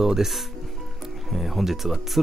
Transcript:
です。本日は鶴